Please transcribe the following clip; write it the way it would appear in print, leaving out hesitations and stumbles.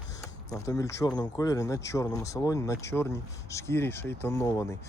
Автомобіль в чорному кольорі, на чорному салоні, на чорній шкірі, ще й тонований.